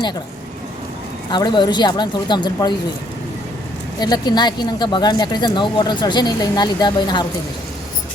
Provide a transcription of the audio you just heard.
નીકળે. આપણે બૈરું છીએ, આપણને થોડું સમજણ પડવી જોઈએ. એટલે કે ના કે નંકા બગાડ નીકળી તો 9 બોટલ ચડશે ને, એટલે એના લીધા બહીને સારું થઈ જશે.